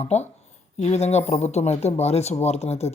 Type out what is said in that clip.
ఈ విధంగా ప్రభుత్వం అయితే భారీ శుభవార్తనైతే.